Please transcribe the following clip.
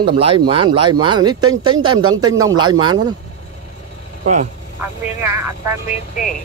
តម្លៃប្រហែលតម្លៃប្រហែលនេះទិញតែមិនដឹងទិញក្នុងតម្លៃប្រហែលហ្នឹងបាទ អត់មានណាអត់តែមានទេ។